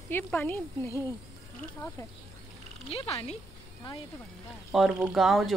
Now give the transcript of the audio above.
ये पानी नहीं, हाँ साफ है। ये पानी, हाँ ये तो गंदा है। और वो गांव जो।